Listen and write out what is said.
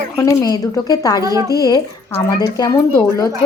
ওখানে মেয়ে দুটোকে তাড়িয়ে দিয়ে আমাদের কেমন দৌলত।